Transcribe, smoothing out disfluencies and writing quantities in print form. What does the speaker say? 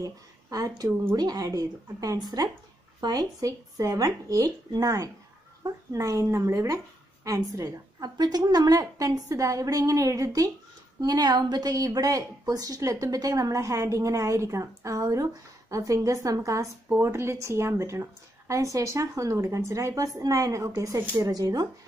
ആ 2 കൂടി ആഡ് ചെയ്തു. അപ്പോൾ ആൻസർ 5 6 7 8 9. അപ്പോൾ 9 നമ്മളിവിടെ ആൻസർ ചെയ്തു. അപ്പോഴത്തേക്കും നമ്മൾ പെൻസിൽ ഇതാ ഇവിടെ ഇങ്ങനെ എഴുതി ഇങ്ങനെ ആകുമ്പോഴത്തേക്ക് ഇവിടെ പൊസിഷനിൽ എത്തുമ്പോഴത്തേക്ക് നമ്മളെ ഹാൻഡ് ഇങ്ങനെ ആയിരിക്കണം. ആ ഒരു ഫിംഗേഴ്സ് നമുക്ക് ആ സ്പോട്ടിൽ ചെയ്യാൻ പറ്റണം. അതിനുശേഷം ഒന്നുകൂടി കൺസിഡർ. ഇപ്പോൾ 9 okay set 0 ചെയ്തു.